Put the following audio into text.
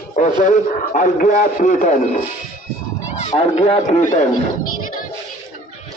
Oh sorry, Argya three times. Argya three times.